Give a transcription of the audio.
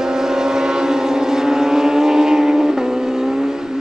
(no speech)